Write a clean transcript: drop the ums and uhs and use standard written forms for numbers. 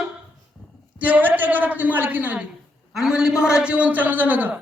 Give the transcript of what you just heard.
तेवढ्यात त्या घरातली मालकीन आली आणि म्हणली, महाराज, जेवण चांगलं झालं का?